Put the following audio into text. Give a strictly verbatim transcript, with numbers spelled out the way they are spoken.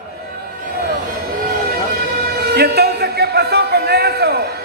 Y entonces, ¿qué pasó con eso?